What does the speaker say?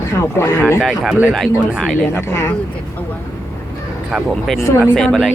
คาวปลา ทานได้ครับ และขับเลือด หลายๆคนหายเลยครับ นะคะ ครับผมเป็น ส่วน อักเสบอะไร